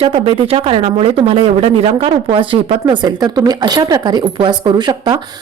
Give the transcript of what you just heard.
तब्येतीच्या कारणामुळे तुम्हाला एवढं निरंकार उपवास झेपत नसेल तर तुम्ही अशा प्रकारे उपवास करू शकता.